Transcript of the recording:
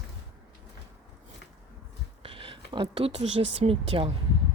А тут вже сміття.